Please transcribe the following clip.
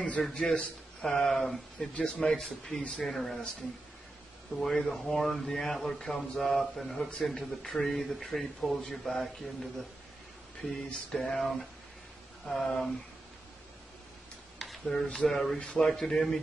Are just, it just makes the piece interesting. The way the horn, the antler comes up and hooks into the tree, the tree pulls you back into the piece down. There's reflected image.